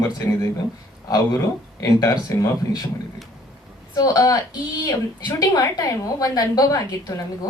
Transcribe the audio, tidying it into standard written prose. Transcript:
Members ಏನಿದೆ ಇದು, ಅವರು entire cinema finish ಮಾಡಿದ್ವಿ. ಸೊ ಈ ಶೂಟಿಂಗ್ ಮಾಡೋ ಟೈಮು ಒಂದು ಅನುಭವ ಆಗಿತ್ತು ನಮಗೂ.